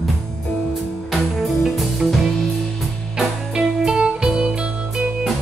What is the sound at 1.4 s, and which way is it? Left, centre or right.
Music, centre.